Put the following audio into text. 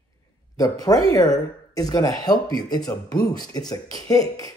The prayer is going to help you. It's a boost. It's a kick.